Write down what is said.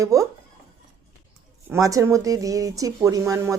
নেব। মাছের মধ্যে দিয়ে দিচ্ছি পরিমাণ মতো।